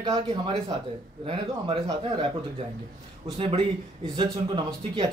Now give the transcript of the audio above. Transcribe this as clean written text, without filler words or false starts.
कहा कि हमारे साथ है, रहने दो, हमारे साथ है, रायपुर तक जाएंगे। उसने बड़ी इज्जत से उनको नमस्ते किया।